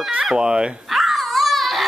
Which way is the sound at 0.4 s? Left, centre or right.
Centre.